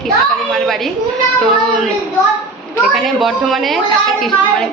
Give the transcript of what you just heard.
কৃষ্ণকালী মার বাড়ি। তো এখানে বর্ধমানে একটা মানে।